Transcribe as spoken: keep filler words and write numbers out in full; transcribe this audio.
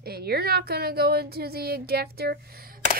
And you're not gonna go into the ejector.